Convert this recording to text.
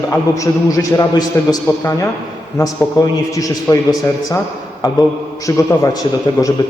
Albo przedłużyć radość z tego spotkania na spokojnie, w ciszy swojego serca, albo przygotować się do tego, żeby